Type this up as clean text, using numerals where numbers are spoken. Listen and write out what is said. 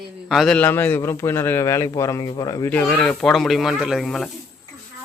அது இல்லாமல் இதுக்கப்புறம் போய் நான் வேலைக்கு போக ஆரம்பிக்க போகிறேன். வீடியோ வேறு போட முடியுமான்னு தெரியல இதுக்கு மேலே.